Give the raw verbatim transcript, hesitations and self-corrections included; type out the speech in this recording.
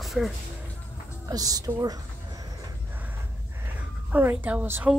For a store. Alright, that was Home.